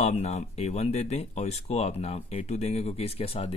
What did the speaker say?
आप नाम A1 दे दें और इसको आप नाम A2 देंगे क्योंकि इसके साथ।